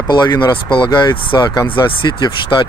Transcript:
Половина располагается Канзас-Сити в штате.